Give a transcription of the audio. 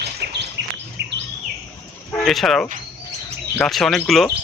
এছাড়াও গাছে অনেকগুলো।